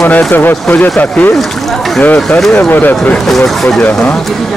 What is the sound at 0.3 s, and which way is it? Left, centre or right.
Speech, left.